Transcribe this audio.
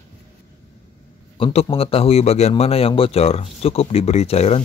Untuk mengetahui bagian mana yang bocor, cukup diberi cairan